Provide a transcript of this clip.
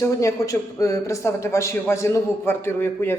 Сьогодні я хочу представити вашій увазі нову квартиру, яку я